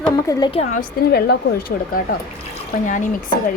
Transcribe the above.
നമുക്കിതിലേക്ക് ആവശ്യത്തിന് വെള്ളമൊക്കെ ഒഴിച്ചു കൊടുക്കാം കേട്ടോ. അപ്പോൾ ഞാൻ ഈ മിക്സി.